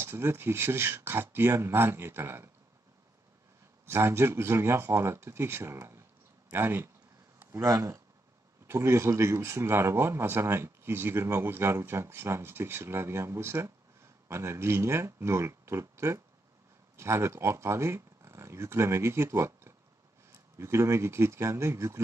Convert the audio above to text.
Ostida tekshirish qat'iyan man etiladi. Zanjir uzilgan holatda tekshiriladi. Ya'ni ularni turli xildagi usullari bor. Masalan, 220 o'zgaruvchan kuchlanish tekshiriladigan bo'lsa, mana liniya 0 turibdi, kalit orqali yuklamaga ketyapti. Yuklamaga ketganda.